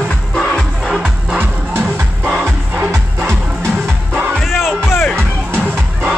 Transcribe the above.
Hey, yo, babe.